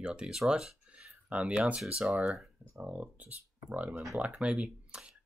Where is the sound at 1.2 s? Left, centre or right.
Centre.